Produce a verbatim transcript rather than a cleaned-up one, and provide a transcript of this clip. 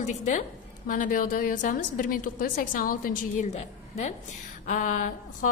Mana bu yoqda yozamiz bir ming to'qqiz yuz sakson oltinchi yilda.